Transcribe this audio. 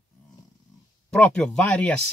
Proprio varia.